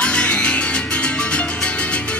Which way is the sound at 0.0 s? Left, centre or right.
Centre.